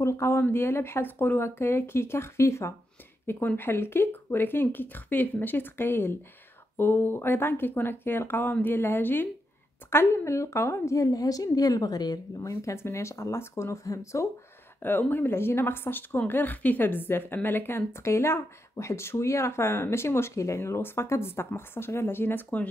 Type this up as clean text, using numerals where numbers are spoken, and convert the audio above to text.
القوام ديالها بحال تقولوا هكايا كيكة خفيفة، يكون بحال الكيك ولكن كيك خفيف ماشي ثقيل. وأيضا كيكون هكايا القوام ديال العجين تقل من القوام ديال العجين ديال البغرير. المهم كنتمنى ان شاء الله تكونوا فهمتوا. المهم العجينة ما خصهاش تكون غير خفيفة بزاف، اما الا كانت ثقيلة واحد شوية راه ماشي مشكل، يعني الوصفة كتصدق، ما خصهاش غير العجينة تكون.